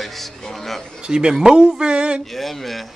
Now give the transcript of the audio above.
Place going up. So you've been moving. Yeah, man.